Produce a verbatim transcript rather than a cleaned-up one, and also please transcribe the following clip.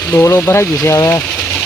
ડોલો ભરાઈ ગયું છે હવે.